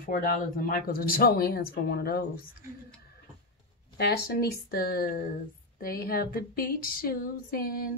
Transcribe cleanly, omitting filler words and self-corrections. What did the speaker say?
$4 in Michael's or Joann's for one of those. Fashionistas. They have the beach shoes in.